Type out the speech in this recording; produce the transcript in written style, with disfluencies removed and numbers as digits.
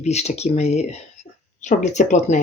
Більш такими, зробляться плотненькими.